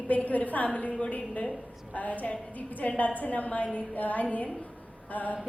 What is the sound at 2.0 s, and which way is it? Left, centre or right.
A woman's voice, left.